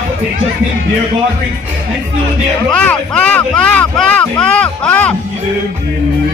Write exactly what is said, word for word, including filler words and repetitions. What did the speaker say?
They just in their guard rings and slew their Up, up, up, up, up, up.